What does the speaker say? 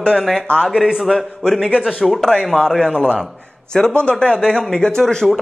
തന്നെ ആഗ്രഹിച്ചത് ഒരു മികച്ച ഷൂട്ടറായി മാറുക എന്നുള്ളതാണ്. ചെറുപ്പം തൊട്ടേ അദ്ദേഹം മികച്ച ഒരു ഷൂട്ടർ.